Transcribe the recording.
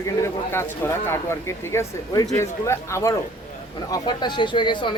উপর কাজ করা কাটওয়ার্কে, ঠিক আছে? ওই ড্রেসগুলো আবারও মানে অফারটা শেষ হয়ে গেছে অনেক।